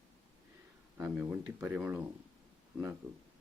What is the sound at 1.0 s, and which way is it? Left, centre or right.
Speech, centre.